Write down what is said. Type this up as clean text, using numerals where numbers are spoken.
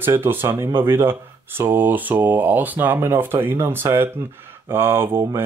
Da sind immer wieder so Ausnahmen auf der Innenseite, wo man